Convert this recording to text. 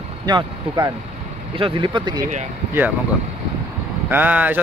Nyoh, bukan. Iso dilipet iki. Iya, monggo. Nah, iso.